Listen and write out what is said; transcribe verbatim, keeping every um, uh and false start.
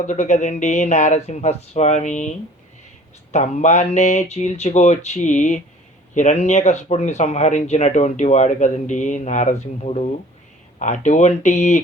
కదండి నారసింహస్వామి. స్తంభాన్నే చీల్చుకోవచ్చి హిరణ్యకశిపుడిని సంహరించినటువంటి వాడు కదండి నారసింహుడు. అటువంటి ఈ.